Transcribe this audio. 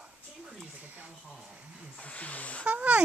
Chamber music at Bell Hall is the Hi.